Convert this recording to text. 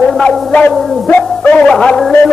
الميلين دقوا وهللوا.